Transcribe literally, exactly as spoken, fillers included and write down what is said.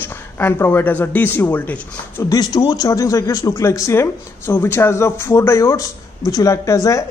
and provide as a D C voltage. So these two charging circuits look like same, so which has the four diodes which will act as a